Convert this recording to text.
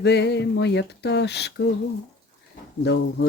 Моя пташко, довго.